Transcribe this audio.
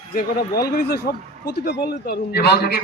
যে কটা বল করেছে সব প্রতিটা বলে দারুণ। এ বল থেকে।